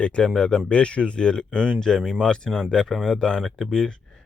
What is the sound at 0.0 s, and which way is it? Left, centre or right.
Speech, left.